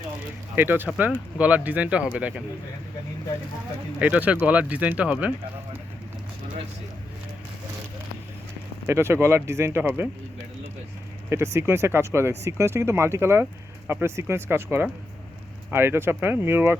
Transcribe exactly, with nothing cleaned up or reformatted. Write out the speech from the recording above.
এটা হচ্ছে আপনার গলার ডিজাইনটা হবে, দেখেন এটা হচ্ছে গলার ডিজাইনটা হবে, এটা হচ্ছে গলার ডিজাইনটা হবে। এটা সিকোয়েন্সে কাজ করা যায়, সিকোয়েন্সটা কিন্তু মাল্টি কালার আপনার সিকোয়েন্স কাজ করা। আর এটা হচ্ছে আপনার মিরর ওয়ার্ক।